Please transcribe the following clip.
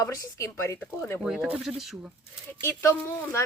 А в Російській імперії такого не було. Ой, я таке вже десь чула. І тому